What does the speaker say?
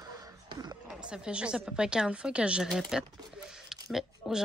Ça fait juste à peu près 40 fois que je répète. Mais aujourd'hui,